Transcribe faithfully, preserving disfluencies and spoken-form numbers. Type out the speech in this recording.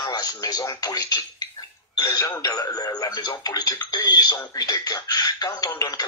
La maison politique, les gens de la, la, la maison politique, eux, ils ont eu des gains. Quand on donne